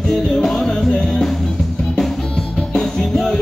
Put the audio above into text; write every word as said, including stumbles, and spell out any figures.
Did you wanna dance? Yes, you know.